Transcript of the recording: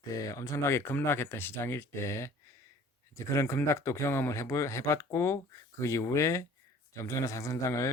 때 엄청나게 급락했던 시장일 때 이제 그런 급락도 경험을 해봤고 그 이후에 엄청난 상승장을